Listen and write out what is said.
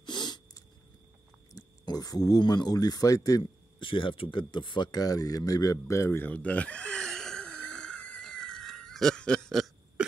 If a woman only fighting, she have to get the fuck out of here. Maybe I bury her there.